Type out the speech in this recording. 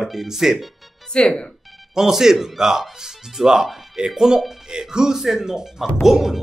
れている成分。成分。この成分が、実は、この風船の、ゴムの